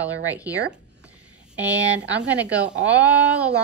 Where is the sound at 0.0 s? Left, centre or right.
Centre.